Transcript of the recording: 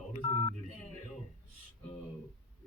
어르신들이신데요.